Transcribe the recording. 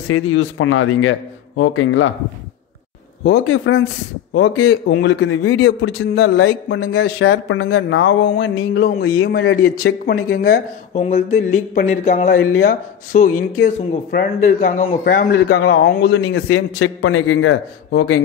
செய்து யூஸ் பண்ணாதீங்க. ஓகேங்களா? Okay friends, okay, உங்களுக்கு இந்த வீடியோ பிடிச்சிருந்தா லைக் பண்ணுங்கள், ஷேர் பண்ணுங்கள். நாவும் நீங்களும் உங்கள் இமெயில் ஐடியை செக் பண்ணிக்கோங்க, உங்களுக்கு லீக் பண்ணியிருக்காங்களா இல்லையா. So in case உங்கள் ஃப்ரெண்டு இருக்காங்க, உங்கள் ஃபேமிலி இருக்காங்களா, அவங்களும் நீங்கள் சேம் செக் பண்ணிக்கோங்க. ஓகேங்க.